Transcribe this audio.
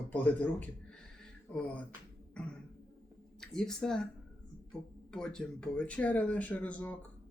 Палити руки. От. І все. Потім повечеряли ще разок.